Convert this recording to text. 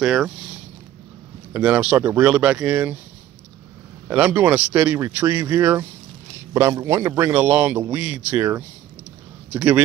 There. And then I'm starting to reel it back in. And I'm doing a steady retrieve here, but I'm wanting to bring it along the weeds here to give